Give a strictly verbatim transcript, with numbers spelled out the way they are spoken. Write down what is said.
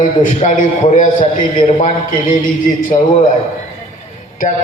दुष्काळी खोऱ्यासाठी निर्माण केलेली जी चळवळ आहे, त्या.